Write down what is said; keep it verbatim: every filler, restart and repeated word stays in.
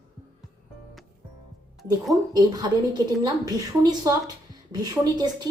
দেখুন, এইভাবে আমি কেটে নিলাম। ভীষণই সফট, ভীষণই টেস্টি।